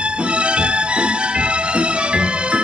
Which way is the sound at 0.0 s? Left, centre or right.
Right.